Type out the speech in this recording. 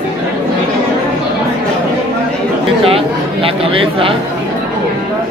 La cabeza.